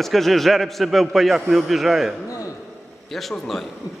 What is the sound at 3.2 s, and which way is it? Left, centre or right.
Speech, centre.